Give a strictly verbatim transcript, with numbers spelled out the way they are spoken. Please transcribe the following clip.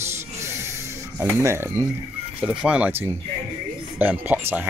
And then for the firelighting um, pots I